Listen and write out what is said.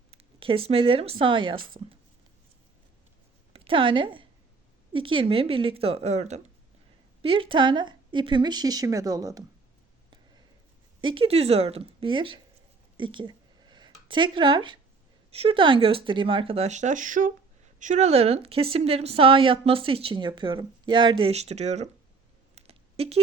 Kesmelerim sağa yatsın. Bir tane iki ilmeğimi birlikte ördüm. Bir tane ipimi şişime doladım. 2 düz ördüm. 1, 2. Tekrar şuradan göstereyim arkadaşlar. Şuraların kesimlerim sağa yatması için yapıyorum. Yer değiştiriyorum. 2.